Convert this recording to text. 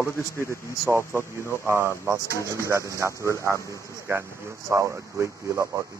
Already stated these sorts of lush greenery and natural ambiences can sour a great deal of our.